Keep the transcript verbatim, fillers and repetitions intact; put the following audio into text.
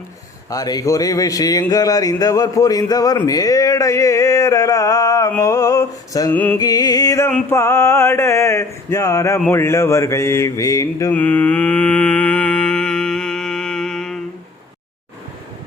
அரைகுறை விஷயங்கள் அறிந்தவர் புரிந்தவர் மேடையேறலாமோ? சங்கீதம் பாட ஞானமுள்ளவர்கள் வேண்டும்.